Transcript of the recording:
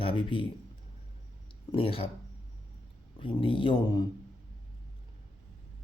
ครับพี่ๆนี่ครับ พิมพ์นิยม